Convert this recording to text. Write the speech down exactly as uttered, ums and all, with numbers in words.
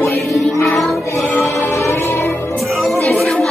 Waiting out there. There's so